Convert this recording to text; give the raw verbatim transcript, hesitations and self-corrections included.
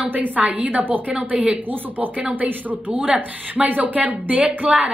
Não tem saída, porque não tem recurso, porque não tem estrutura, mas eu quero declarar.